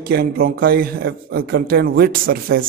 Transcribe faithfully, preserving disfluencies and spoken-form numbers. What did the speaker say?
And bronchi have, uh, contain wet surface.